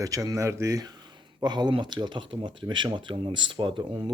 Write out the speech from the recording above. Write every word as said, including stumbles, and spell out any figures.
Pilləkənlərdir. Bahalı material, taxta material, meşə materialından istifadə olunub.